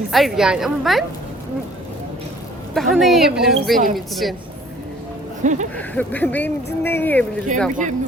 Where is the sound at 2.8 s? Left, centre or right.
Centre.